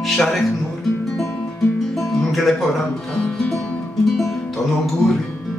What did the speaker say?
Szare chmury, w mgle poranka, toną góry.